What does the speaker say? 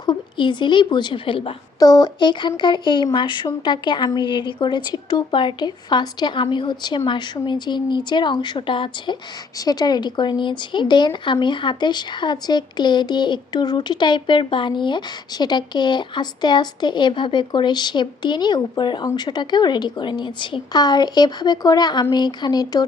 খুব ইজিলি বুঝে ফেলবা। তো এখানকার এই মাশরুমটাকে আমি রেডি করেছি টু পার্টে। ফার্স্টে আমি হচ্ছে মাশরুমের যে নিচের অংশটা আছে সেটা রেডি করে নিয়েছি। দেন আমি হাতের সাহায্যে ক্লে দিয়ে একটু রুটি টাইপের বানিয়ে সেটাকে আস্তে আস্তে এভাবে করে শেপ দিয়ে নিয়ে উপরের অংশটাকেও রেডি করে নিয়েছি। আর এভাবে করে আমি এখানে